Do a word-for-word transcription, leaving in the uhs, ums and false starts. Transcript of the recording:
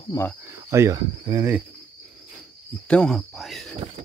Arrumar. Aí, ó, tá vendo aí? Então, rapaz.